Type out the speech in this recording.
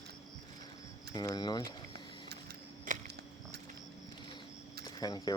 0-0. Тихенький.